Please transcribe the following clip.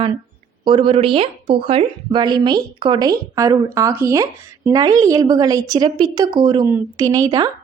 ஒருவருடைய புகழ், வலிமை, கொடை, அருள் ஆகிய நல் இயல்புகளை சிறப்பித்து கூறும் திணைதான்.